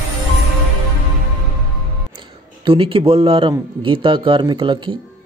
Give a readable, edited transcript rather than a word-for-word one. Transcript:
తునికి బొల్లారం గీతా కార్మికులకి.